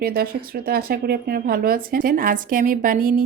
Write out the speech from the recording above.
প্রিয় দর্শক শ্রোতা, আশা করি আপনারা ভালো আছেন। আজকে আমি বানিয়ে।